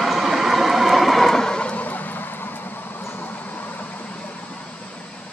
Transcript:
(no speech)